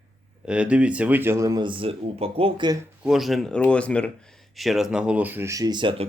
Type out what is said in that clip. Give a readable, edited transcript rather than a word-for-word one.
Дивіться, витягли ми з упаковки кожен розмір. Ще раз наголошую, 60.